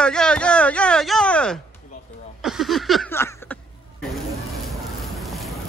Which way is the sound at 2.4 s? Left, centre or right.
Centre.